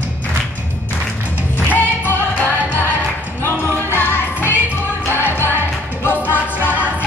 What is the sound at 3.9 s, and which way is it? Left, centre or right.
Music, left.